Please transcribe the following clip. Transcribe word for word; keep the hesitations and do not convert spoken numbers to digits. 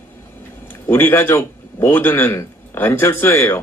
우리 가족 모두는 안철수예요.